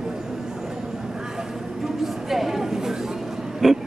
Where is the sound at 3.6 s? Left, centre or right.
Centre.